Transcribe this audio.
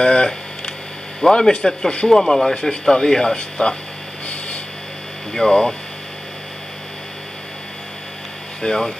Valmistettu suomalaisesta lihasta. Joo. Se on.